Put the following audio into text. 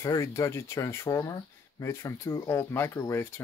Very dodgy transformer made from two old microwave.